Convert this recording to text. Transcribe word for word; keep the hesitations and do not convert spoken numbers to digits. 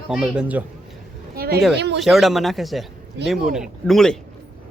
કોમલબેન જો શું કહેવાય, શેવડામાં નાખે છે લીંબુ ને ડુંગળી.